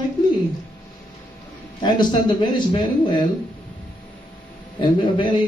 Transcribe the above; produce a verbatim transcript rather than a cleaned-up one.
Like me. I understand the marriage very well. And we are very